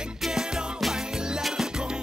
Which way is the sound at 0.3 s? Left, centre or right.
Centre.